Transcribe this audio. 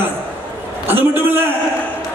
அது மட்டுமில்ல.